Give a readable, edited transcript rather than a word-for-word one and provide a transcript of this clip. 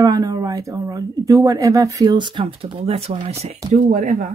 There are no right or wrong. Do whatever feels comfortable. That's what I say. Do whatever.